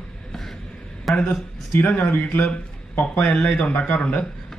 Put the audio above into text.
ഞാനിത് സ്ഥിരം ഞാൻ വീട്ടിൽ പപ്പ എല്ലാം ഇത് ഉണ്ടാക്കാറുണ്ട്.